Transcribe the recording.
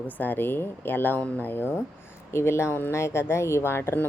ఒకసారి ఎలా ఉన్నాయో. ఇవి ఇలా ఉన్నాయి కదా, ఈ వాటర్ని.